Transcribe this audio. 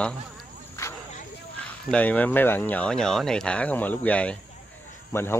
Đây mấy bạn nhỏ nhỏ này thả không mà lúc gà mình không.